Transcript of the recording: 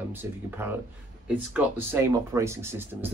So if you can parallel, it's got the same operating system as